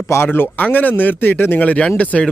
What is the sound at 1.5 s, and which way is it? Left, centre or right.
Speech, left.